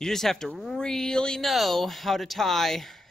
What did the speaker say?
You just have to really know how to tie.